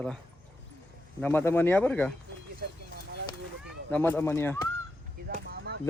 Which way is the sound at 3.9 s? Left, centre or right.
Centre.